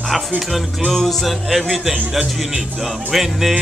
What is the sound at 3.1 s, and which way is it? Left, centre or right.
Music, centre.